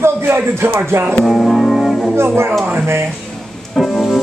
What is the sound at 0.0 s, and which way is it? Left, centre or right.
A man's voice, right.